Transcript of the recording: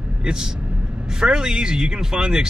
It's fairly easy. You can find the